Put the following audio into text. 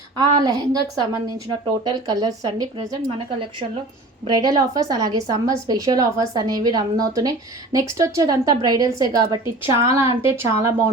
ఆ లెహంగాకి సంబంధించిన total colours అండి. ప్రజెంట్ మన కలెక్షన్లో బ్రైడల్ ఆఫర్స్ అలాగే summer special offers అనేవి రన్ అవుతున్నాయి. నెక్స్ట్ వచ్చేదంతా బ్రైడల్సే కాబట్టి చాలా అంటే చాలా బాగుంటుంది.